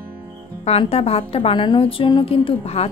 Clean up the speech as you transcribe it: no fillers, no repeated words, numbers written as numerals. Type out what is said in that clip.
পান্তা ভাতটা বানানোর জন্য কিন্তু ভাত